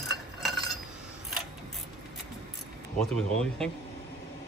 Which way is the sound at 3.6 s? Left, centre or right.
Centre.